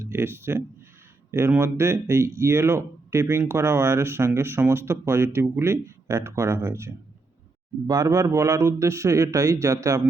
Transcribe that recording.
এসছে। এর মধ্যে এই ইয়েলো টেপিং করা ওয়্যারের সঙ্গে সমস্ত পজিটিভগুলি অ্যাড করা হয়েছে। বারবার বলার উদ্দেশ্য এটাই যাতে।